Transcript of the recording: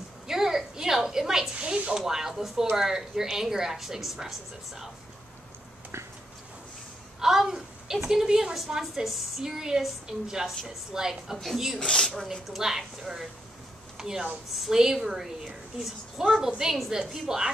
You know, it might take a while before your anger actually expresses itself. It's going to be in response to serious injustice, like abuse or neglect or, you know, slavery or these horrible things that people